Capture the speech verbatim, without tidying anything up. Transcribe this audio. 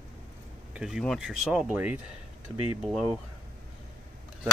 'Cause you want your saw blade to be below.